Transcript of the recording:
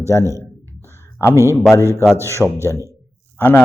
জানি। আমি বাড়ির কাজ সব জানি। আনা।